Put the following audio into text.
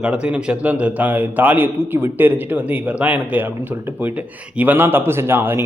கடைசி நிமிஷத்தில் அந்த தாலியை தூக்கி விட்டு எறிஞ்சிட்டு வந்து இவர் தான் எனக்கு அப்படின்னு சொல்லிட்டு போயிட்டு இவன் தான் தப்பு செஞ்சான், அதை நீங்கள்.